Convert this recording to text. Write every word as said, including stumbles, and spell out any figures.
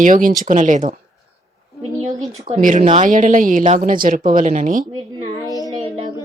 వినియోగించుకొనలేదు. వినియోగించుకొని మీరు నా యెడల ఈలాగున జరుపవలెనని మీరు నా యెడల ఇలాగు.